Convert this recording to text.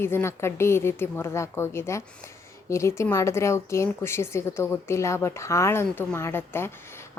ಇದನ್ನು ಕಡ್ಡಿ ಈ ರೀತಿ ಮುರಿದಾಕೋಗಿದೆ. ಈ ರೀತಿ ಮಾಡಿದ್ರೆ ಅವಕ್ಕೇನು ಖುಷಿ ಸಿಗುತ್ತೋ ಗೊತ್ತಿಲ್ಲ, ಬಟ್ ಹಾಳಂತೂ ಮಾಡುತ್ತೆ.